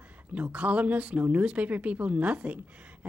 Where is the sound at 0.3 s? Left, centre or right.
Right.